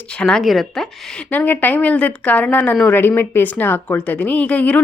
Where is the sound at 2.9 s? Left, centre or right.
Left.